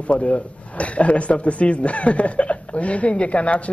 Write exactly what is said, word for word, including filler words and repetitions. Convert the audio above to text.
For the rest of the season. Well, you think they can actually